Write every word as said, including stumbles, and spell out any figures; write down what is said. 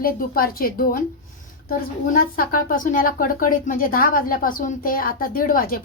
दुपारचे दोन. तर उन्हात सकाळपासून याला कडकडीत म्हणजे दहा वाजल्यापासून ते आता दीड वाजे.